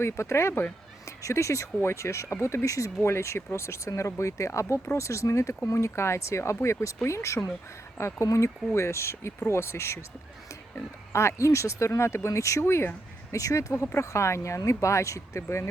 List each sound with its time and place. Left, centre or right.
0.0 s speech: left
11.1 s speech: left
13.3 s speech: left